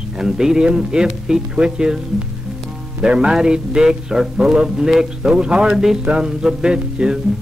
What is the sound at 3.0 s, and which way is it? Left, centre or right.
Speech, centre.